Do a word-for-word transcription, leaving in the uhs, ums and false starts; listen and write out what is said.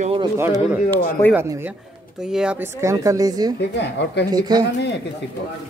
कोई बात नहीं भैया। तो ये आप स्कैन कर लीजिए, ठीक है। और कहीं ठीक है नहीं है किसी को।